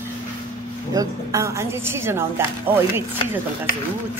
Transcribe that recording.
여기, 아, 안제 치즈 나온다. 이게 치즈 돈가스.